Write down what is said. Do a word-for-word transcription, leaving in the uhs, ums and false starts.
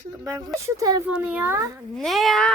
Ben Şu telefonu ya. Ne ya?